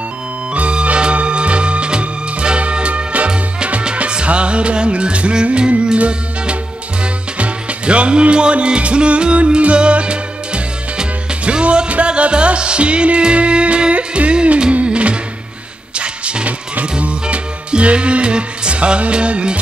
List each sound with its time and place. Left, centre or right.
0.6 s music: right
3.3 s music: right